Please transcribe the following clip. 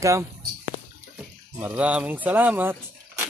Welcome. Maraming salamat.